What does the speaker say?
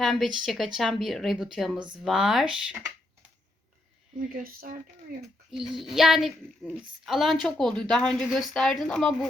Pembe çiçek açan bir rebutyamız var. Bunu gösterdim mi yok? Yani alan çok oldu. Daha önce gösterdin ama bu